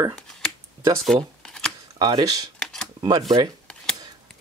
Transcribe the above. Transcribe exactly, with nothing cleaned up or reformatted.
Duskull, Oddish, Mudbray,